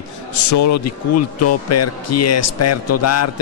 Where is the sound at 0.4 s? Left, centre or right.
Left.